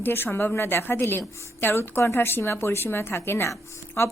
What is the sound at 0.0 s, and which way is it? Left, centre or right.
A woman's voice, left.